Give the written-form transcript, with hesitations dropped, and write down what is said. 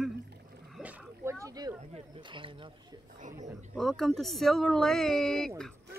What'd you do? Welcome to Silver Lake.